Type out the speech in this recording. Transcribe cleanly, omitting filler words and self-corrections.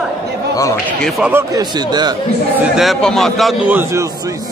Olha lá, quem falou que se der pra matar duas, viu?